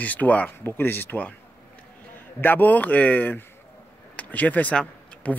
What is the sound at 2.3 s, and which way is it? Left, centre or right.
Speech, left.